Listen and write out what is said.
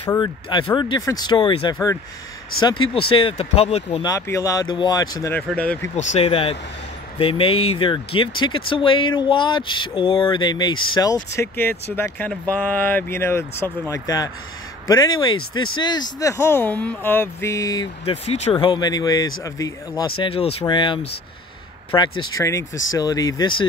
I've heard different stories. I've heard some people say that the public will not be allowed to watch, and then I've heard other people say that they may either give tickets away to watch or they may sell tickets or that kind of vibe, you know, something like that. But anyways, this is the home of the future home anyways of the Los Angeles Rams practice training facility. This